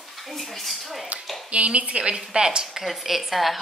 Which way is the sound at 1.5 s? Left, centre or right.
Right.